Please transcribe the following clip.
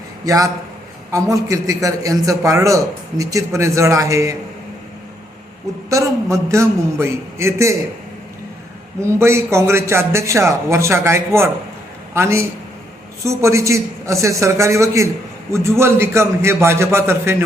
यात अमोल कीर्तीकर यांचं पारडं निश्चितपणे जड आहे. उत्तर मध्य मुंबई येथे मुंबई काँग्रेसच्या अध्यक्षा वर्षा गायकवाड आणि सुपरिचित असे सरकारी वकील उज्ज्वल निकम हे भाजपातर्फे.